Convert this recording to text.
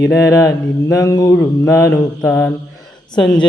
നിന്നങ്ങുഴുന്നാനോ താൻ.